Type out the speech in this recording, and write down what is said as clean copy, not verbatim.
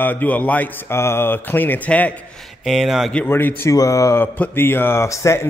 Do a light clean and tack, and get ready to put the satin.